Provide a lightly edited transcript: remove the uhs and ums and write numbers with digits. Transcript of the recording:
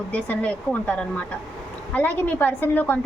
ఉద్దేశంలో ఎక్కువ ఉంటారనమాట. అలాగే మీ పర్సన్లో కొంత